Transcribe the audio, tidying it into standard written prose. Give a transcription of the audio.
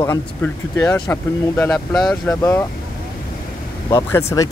Un petit peu le QTH, un peu de monde à la plage là-bas. Bon après c'est vrai.